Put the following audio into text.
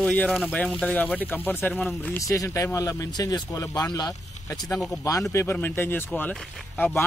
ఇయ్యరో అన్న భయం ఉంటుంది. కాబట్టి కంపల్సరీ మనం రిజిస్ట్రేషన్ టైం వల్ల మెన్షన్ చేసుకోవాలి. బాండ్లా ఖచ్చితంగా ఒక bond paper maintain చేసుకోవాలి. ఆ బాండ్.